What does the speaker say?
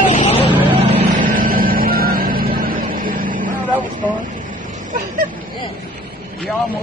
Well, that was fun. We almost.